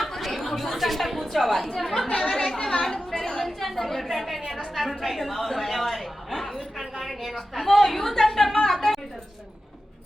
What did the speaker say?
Youth అంటే కూర్చోవాలి. అమ్మో, యూత్ అంటమ్మా అర్థం.